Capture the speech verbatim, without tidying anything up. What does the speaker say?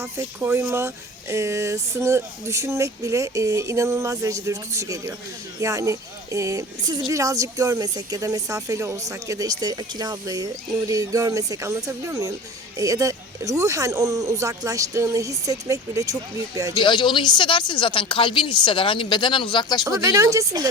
Koymasını düşünmek bile e, inanılmaz derecede ürkütücü geliyor. Yani e, sizi birazcık görmesek ya da mesafeli olsak ya da işte Akile ablayı, Nuri'yi görmesek, anlatabiliyor muyum? E, ya da ruhen onun uzaklaştığını hissetmek bile çok büyük bir acı. Bir acı, onu hissedersin zaten, kalbin hisseder. Hani bedenen uzaklaşma Ama ben değil o. öncesinde